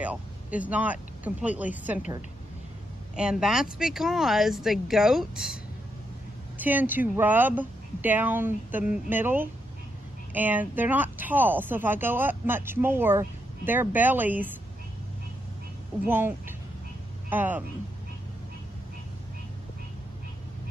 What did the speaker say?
Is not completely centered. And that's because the goats tend to rub down the middle and they're not tall. So if I go up much more, their bellies won't